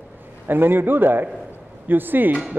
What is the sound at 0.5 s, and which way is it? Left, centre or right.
A man's voice, right.